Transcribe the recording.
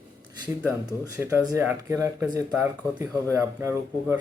সিদ্ধান্ত, সেটা যে আটকে রাখলে যে তার ক্ষতি হবে, আপনার উপকার।